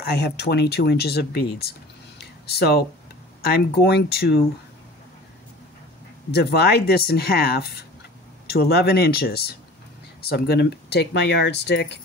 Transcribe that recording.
I have 22 inches of beads. So I'm going to divide this in half to 11 inches. So I'm going to take my yardstick.